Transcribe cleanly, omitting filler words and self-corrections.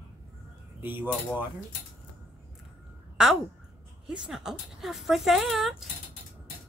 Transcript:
Do you want water? Oh, he's not old enough for that.